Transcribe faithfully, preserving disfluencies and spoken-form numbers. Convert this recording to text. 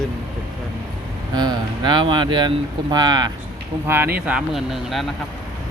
เจ็ดพัน เออ แล้วมาเดือนกุมภากุมภานี้สามหมื่นหนึ่งแล้วนะครับ